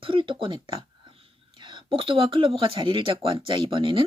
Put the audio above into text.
풀을 또 꺼냈다. 복서와 클로버가 자리를 잡고 앉자 이번에는.